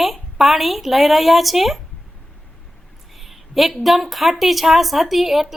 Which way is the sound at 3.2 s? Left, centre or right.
Centre.